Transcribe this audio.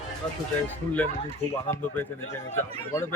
তো শুনলেন, উনি খুব আনন্দ পেয়েছেন এখানে এসে। আগেরবারও।